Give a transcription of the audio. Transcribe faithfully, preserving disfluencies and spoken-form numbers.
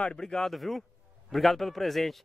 Obrigado, viu? Obrigado pelo presente.